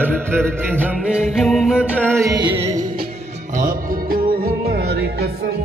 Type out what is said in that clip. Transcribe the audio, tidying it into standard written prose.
करके हमें यूं न जाइए, आपको हमारी कसम।